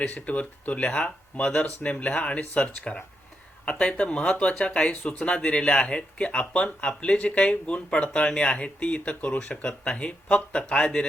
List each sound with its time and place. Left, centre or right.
0.0 s speech: left